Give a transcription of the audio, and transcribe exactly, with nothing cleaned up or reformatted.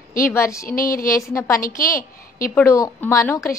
ఈ వర్షిని చేసిన పనికి ఇప్పుడు మనోకృష్ణ.